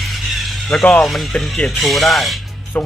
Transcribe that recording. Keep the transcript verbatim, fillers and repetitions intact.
แล้วก็มันเป็นเกรดโชว์ได้